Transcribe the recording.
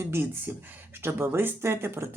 Нубійців, щоб вистояти проти.